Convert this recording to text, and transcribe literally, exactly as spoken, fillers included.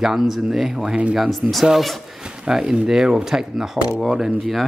Guns in there, or handguns themselves uh, in there, or taken the whole lot and, you know,